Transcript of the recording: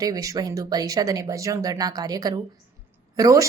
વિશ્વ હિન્દુ પરિષદ અને બજરંગ દળના કાર્યકરો રોષ.